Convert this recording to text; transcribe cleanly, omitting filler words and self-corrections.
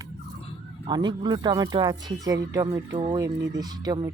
অনেকগুলো টমেটো আছে, cherry tomato, এমনি দেশি টমেটো।